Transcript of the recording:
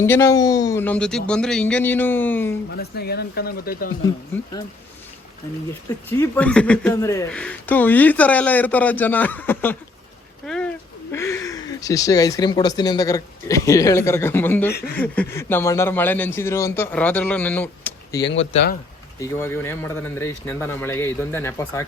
ಹಿಂಗೆ ನಾವು ನಮ್ಮ ಜೊತೆಗೆ ಬಂದ್ರೆ ಹಿಂಗೆ ನೀನು. ಮನಸ್ನಾಗ ಏನ್ ಅನ್ಕೊಂಡ ಗೊತ್ತಾಯ್ತ ಅವನು? ನನಗೆ ಎಷ್ಟು ಚೀಪ್ ಅನ್ಸ್ಬಿಡ್ತಂದ್ರೆ. ತೂ, ಈ ತರ ಎಲ್ಲ ಇರ್ತಾರ ಜನ. ಶಿಷ್ಯಗೆ ಐಸ್ ಕ್ರೀಮ್ ಕೊಡಿಸ್ತೀನಿ ಅಂತ ಹೇಳಿ ಕರ್ಕೊಂಬಂದು ನಮ್ಮ ಅಣ್ಣರ ಮಳೆ ನೆನ್ಸಿದ್ರು ಅಂತ ರಾತ್ರಿ ಎಲ್ಲ. ನಾನು ಈಗ ಹೆಂಗ್ ಗೊತ್ತಾ, ಈಗ ಇವಾಗ ಇವನು ಏನ್ ಮಾಡ್ತಾನಂದ್ರೆ, ಇಷ್ಟು ನೆಂದನ ಮಳೆಗೆ ಇದೊಂದೇ ನೆಪ ಸಾಕು.